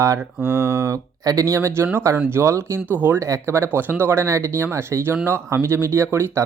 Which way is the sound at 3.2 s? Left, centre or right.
Right.